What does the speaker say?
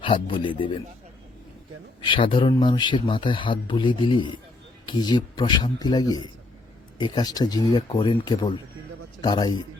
হাত বুলিয়ে দেবেন। সাধারণ মানুষের মাথায় হাত বুলিয়ে দিলে কি যে প্রশান্তি লাগে, এ কাজটা যিনিরা করেন কেবল তারাই।